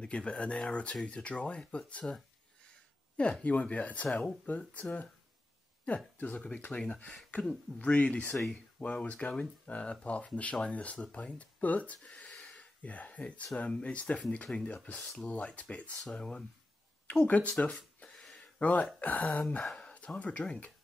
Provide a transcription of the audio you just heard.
To give it an hour or two to dry, but yeah, you won't be able to tell, but yeah, it does look a bit cleaner. Couldn't really see where I was going, apart from the shininess of the paint, but yeah, it's definitely cleaned it up a slight bit, so all good stuff. Right, time for a drink.